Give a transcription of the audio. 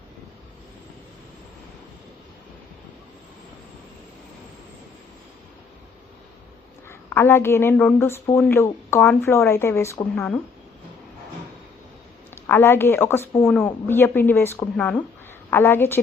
అలాగే నేను 2 స్పూన్లు కార్న్ఫ్లోర్ అయితే వేసుకుంటున్నాను. అలాగే 1 స్పూను బియ్యపిండి వేసుకుంటున్నాను. అలాగే.